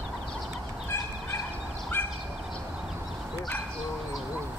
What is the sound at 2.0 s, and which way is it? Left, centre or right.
Bird, left.